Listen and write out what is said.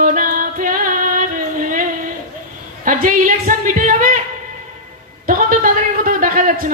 না প্যার হ্যায়। আর যে ইলেকশন মিটে যাবে তখন তো তাদেরকে কোথাও দেখা যাচ্ছে না।